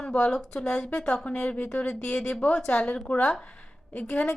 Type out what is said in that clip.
বলক চলে আসবে তখন এর ভিতরে দিয়ে দেব চালের গুঁড়া। এখানে।